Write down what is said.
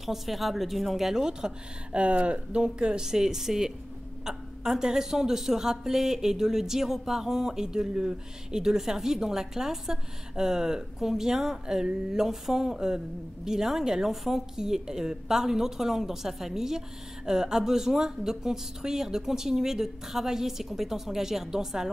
Transférable d'une langue à l'autre. Donc c'est intéressant de se rappeler et de le dire aux parents et de le faire vivre dans la classe, combien l'enfant bilingue, l'enfant qui parle une autre langue dans sa famille, a besoin de construire, de continuer de travailler ses compétences langagières dans sa langue.